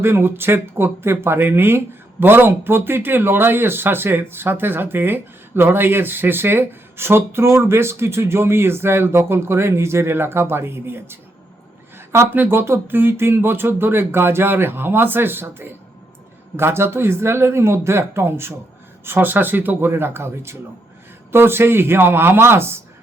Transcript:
উচ্ছেদ করতে পারেনি, বরং প্রতিটি লড়াইয়ের সাথে সাথে লড়াইয়ের শেষে শত্রুর বেশ কিছু জমি ইসরায়েল দখল করে নিজের এলাকা বাড়িয়ে নিয়েছে। আপনি গত 2-3 বছর ধরে গাজার হামাসের সাথে, গাজা তো ইসরায়েলেরই মধ্যে একটা অংশ, স্বশাসিত করে রাখা হয়েছিল, তো সেই হামাস